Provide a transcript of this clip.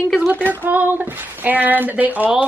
Think is what they're called. And they all